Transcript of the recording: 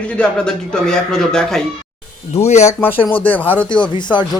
যদি আপনাদেরকে একটু আমি এক নজর দেখাই, 2-1 মাসের মধ্যে ভারতীয় ভিসার।